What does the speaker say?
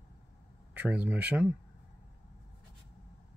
Transmission.